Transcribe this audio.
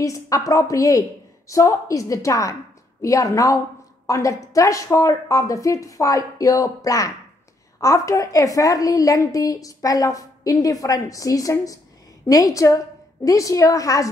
Is appropriate, so is the time. We are now on the threshold of the fifth 5-year plan. After a fairly lengthy spell of indifferent seasons, nature this year has